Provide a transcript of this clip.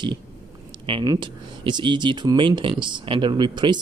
And it's easy to maintain and replace.